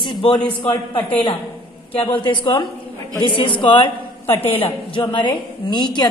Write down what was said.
Bone is called patella. क्या बोलते हैं इसको हम? This is called patella. जो हमारे नी के।